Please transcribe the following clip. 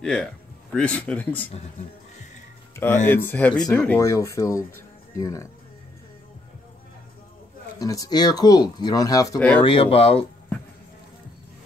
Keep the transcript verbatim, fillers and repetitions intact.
Yeah, grease fittings. Uh, it's heavy duty. It's an oil-filled unit. And it's air-cooled. You don't have to worry Air-cooled. about.